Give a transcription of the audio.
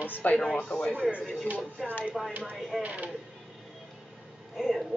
Spider walk away from the situation. Die by my hand. And.